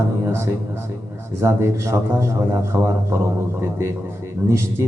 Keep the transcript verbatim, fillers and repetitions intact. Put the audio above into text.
আছে যাদের সকালবেলা খাওয়ার পরবর্তীতে নিশ্চিত।